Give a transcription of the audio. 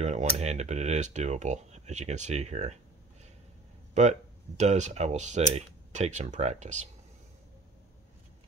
Doing it one-handed, but it is doable, as you can see here. But does, I will say, take some practice.